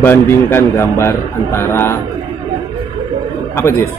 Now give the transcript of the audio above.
Bandingkan gambar antara apa itu, Yes?